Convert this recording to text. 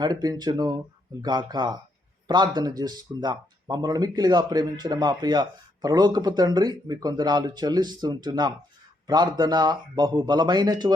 నడిపించును గాక. ప్రార్థన చేసుకుందాం. మమ్మల్ని మిక్కిలిగా ప్రేమించిన మా ప్రియ పరలోకపు తండ్రి, మీ కొందనాలు చెల్లిస్తూ ఉంటున్నాం. ప్రార్థన బహుబలమైనటువంటి.